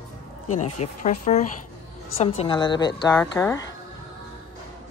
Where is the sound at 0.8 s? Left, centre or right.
Centre.